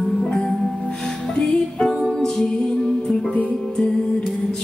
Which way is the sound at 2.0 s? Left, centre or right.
Centre.